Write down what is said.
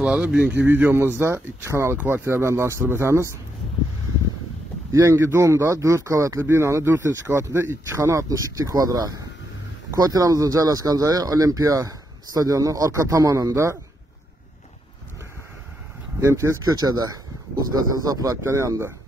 Bugungi videomizda ikki xonali kvartira bilan tanishtirib o'tamiz. Yangi domda 4 qavatli binoni 4-qavatida 2 xona 62 kvadrat. Kvartiramizning joylashgan joyi Olimpiya stadionining orqa tomonida, MTS ko'chada, Uzgazel zapravkani yonida.